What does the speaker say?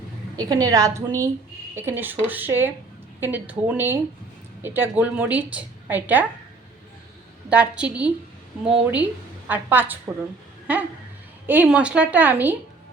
এখানে রাঁধুনি, এখানে সর্ষে, এখানে ধনে, এটা গোলমরিচ, এটা দারচিনি, মৌরি আর পাঁচফোড়ন। হ্যাঁ, এই মশলাটা আমি